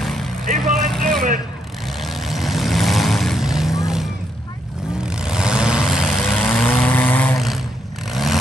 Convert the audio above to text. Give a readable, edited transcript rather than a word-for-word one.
Keep on zooming.